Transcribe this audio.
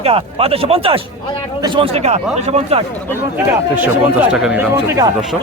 টাকা, 550, 350 টাকা, 350, 350 টাকা। 350 টাকা নিলাম চলতেছে দর্শক।